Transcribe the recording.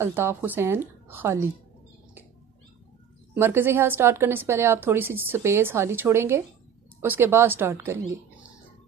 अल्ताफ़ हुसैन खाली। मरकज़ी ख्याल स्टार्ट करने से पहले आप थोड़ी सी स्पेस खाली छोड़ेंगे, उसके बाद स्टार्ट करेंगे।